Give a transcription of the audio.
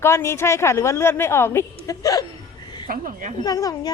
ก้อนนี้ใช่ค่ะ หรือว่าเลือดไม่ออกนี่ ทั้งสองอย่าง ทั้งสองอย่าง